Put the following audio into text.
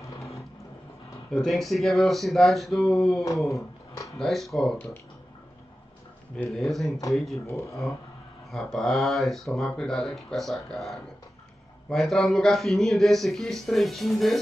Eu tenho que seguir a velocidade da escolta. Beleza, entrei de boa. Ó, rapaz, tomar cuidado aqui com essa carga. Vai entrar no lugar fininho desse aqui, estreitinho desse.